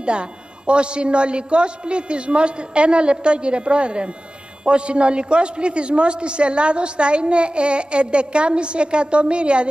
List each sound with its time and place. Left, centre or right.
0.0 s a woman's voice: right